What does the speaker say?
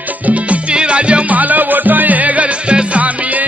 ராஜ மாலை ஓட்டம் ஏகரித்த சாமியே.